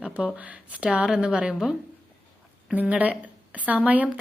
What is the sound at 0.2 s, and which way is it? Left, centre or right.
Speech, right.